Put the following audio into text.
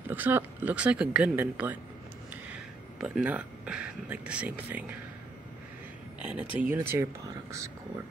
Looks like a Goodman, but not like the same thing. And it's a Unitary Products Corp.